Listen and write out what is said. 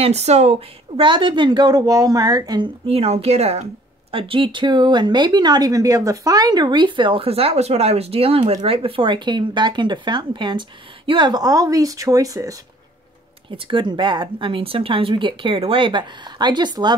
And so rather than go to Walmart and, you know, get a G2 and maybe not even be able to find a refill, because that was what I was dealing with right before I came back into fountain pens, you have all these choices. It's good and bad. I mean, sometimes we get carried away, but I just love